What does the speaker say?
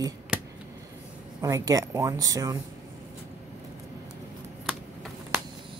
When I get one soon.